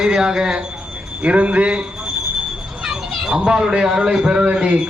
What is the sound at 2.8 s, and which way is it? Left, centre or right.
A man's voice, centre.